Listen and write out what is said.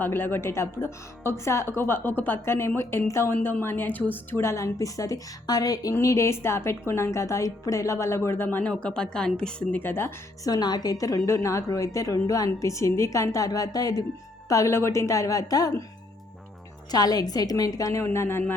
పగలగొట్టేటప్పుడు. ఒకసారి ఒక పక్కనేమో ఎంత ఉందో మనీ అని చూడాలనిపిస్తుంది. అరే ఇన్ని డేస్ దాపెట్టుకున్నాం కదా, ఇప్పుడు ఎలా పగలగొడదామని ఒక పక్క అనిపిస్తుంది కదా. సో నాకు అయితే రెండు అనిపించింది. కానీ తర్వాత ఇది పగలగొట్టిన తర్వాత చాలా ఎక్సైట్మెంట్గానే ఉన్నాను అనమాట.